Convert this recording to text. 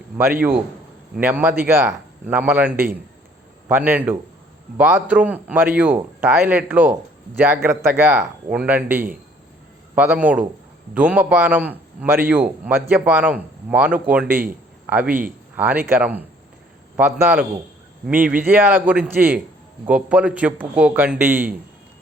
మరియు నెమ్మదిగా నమలండి. 12. బాత్రూమ్ మరియు టాయిలెట్లో జాగ్రత్తగా ఉండండి. 13. ధూమపానం మరియు మద్యపానం మానుకోండి, అవి హానికరం. 14. మీ విజయాల గురించి గొప్పలు చెప్పుకోకండి.